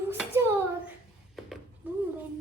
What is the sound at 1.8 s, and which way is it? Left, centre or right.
Speech, centre.